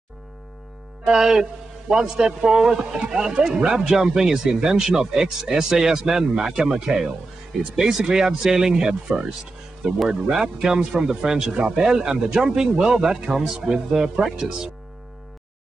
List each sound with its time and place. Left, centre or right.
1.0 s a man's voice: centre
11.5 s a man's voice: right